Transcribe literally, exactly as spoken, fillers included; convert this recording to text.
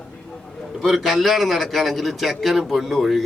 ഇപ്പൊ ഒരു കല്യാണം നടക്കുകയാണെങ്കിൽ ചെക്കനും പെണ്ണും ഒഴികെ.